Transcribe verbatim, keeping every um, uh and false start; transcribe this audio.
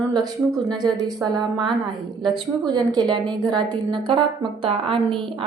म्हणून लक्ष्मीपूजनाच्या दिवसाला मान आहे. लक्ष्मीपूजन केल्याने घरातील नकारात्मकता आणि.